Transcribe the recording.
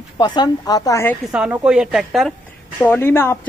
पसंद आता है किसानों को ये ट्रैक्टर। ट्रॉली में आप।